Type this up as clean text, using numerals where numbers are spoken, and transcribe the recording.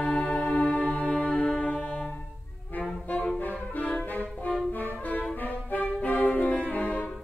(no speech)